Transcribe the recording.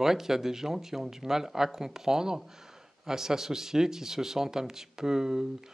Vrai qu'il y a des gens qui ont du mal à comprendre, à s'associer, qui se sentent un petit peu.